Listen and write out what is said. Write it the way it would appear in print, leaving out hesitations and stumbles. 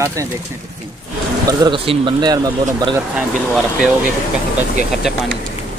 आते हैं, देखते हैं फिर सीन। बर्गर का सीन बन रहा है यार, मैं बोल रहा हूँ बर्गर खाएं, बिल वगैरह पे हो गए, कुछ पैसे बच गए, खर्चा पानी।